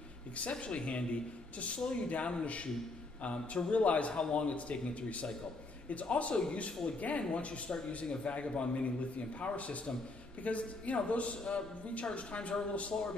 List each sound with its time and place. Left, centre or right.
0.4 s a man's voice: left